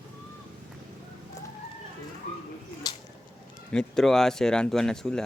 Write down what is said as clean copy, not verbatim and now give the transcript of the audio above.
મિત્રો, આ છે રાંધવાના ચૂલા.